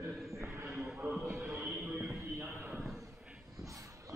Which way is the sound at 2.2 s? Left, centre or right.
Right.